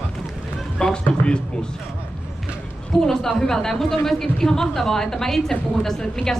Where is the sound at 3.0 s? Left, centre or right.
Centre.